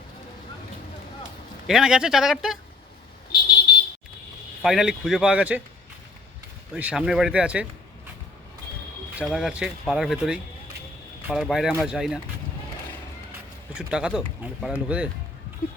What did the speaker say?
এখানে গেছে চাঁদা কাটতে? ফাইনালি খুঁজে পাওয়া গেছে, ওই সামনের বাড়িতে আছে, চাঁদা কাটছে পাড়ার ভেতরেই, পাড়ার বাইরে আমরা যাই না। প্রচুর টাকা তো আমাদের পাড়ার লোকেদের।